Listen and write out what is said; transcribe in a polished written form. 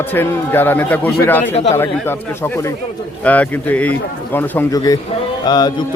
আছেন, যারা নেতাকর্মীরা আছেন, তারা কিন্তু আজকে সকলেই কিন্তু এই গণসংযোগে যুক্ত।